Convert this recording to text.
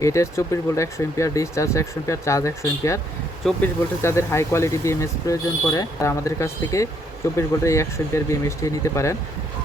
এটা 24 volt 100 ampere, discharge 100 ampere, charge 100 ampere. 24 ভোল্টের যাদের high quality BMS প্রয়োজন পড়ে, তারা আমাদের কাছ থেকে 24 ভোল্টের এই 100 এম্পিয়ার বিএমএসটি নিতে পারেন।